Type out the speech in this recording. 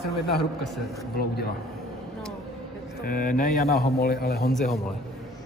Jenom jedna hrubka se vloudila. No, Ne Jana Homoly, ale Honzy Homoly.